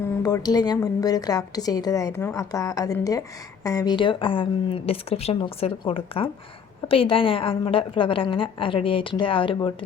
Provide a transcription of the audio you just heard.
ബോട്ടിൽ ഞാൻ മുൻപൊരു ക്രാഫ്റ്റ് ചെയ്തതായിരുന്നു. അപ്പോൾ അതിന്റെ വീഡിയോ ഡിസ്ക്രിപ്ഷൻ ബോക്സിൽ കൊടുക്കാം. അപ്പോൾ ഇതാ ഞാൻ നമ്മുടെ ഫ്ലവർ അങ്ങനെ റെഡി ആയിട്ടുണ്ട്. ആ ഒരു ബോട്ടിൽ.